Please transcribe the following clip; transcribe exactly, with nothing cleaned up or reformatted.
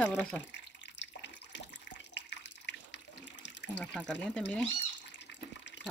Sabroso. No están calientes, miren.